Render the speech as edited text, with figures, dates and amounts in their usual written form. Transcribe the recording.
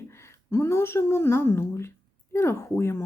Множимо на 0 і рахуємо.